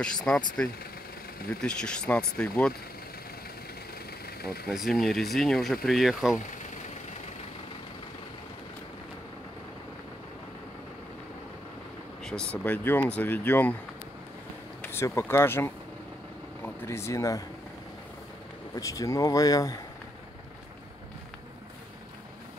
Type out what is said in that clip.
16, 2016 год. Вот на зимней резине уже приехал. Сейчас обойдем, заведем, все покажем. Вот резина почти новая.